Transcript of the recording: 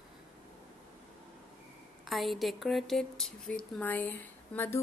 I decorated with my Madhu.